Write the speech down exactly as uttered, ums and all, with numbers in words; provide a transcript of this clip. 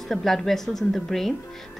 The blood vessels in the brain.